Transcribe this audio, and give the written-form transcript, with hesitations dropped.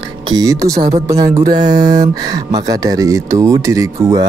Gitu sahabat pengangguran. Maka dari itu diri gua